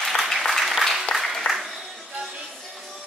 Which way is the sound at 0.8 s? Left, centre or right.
Centre.